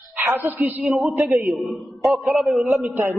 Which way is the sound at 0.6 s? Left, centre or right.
Right.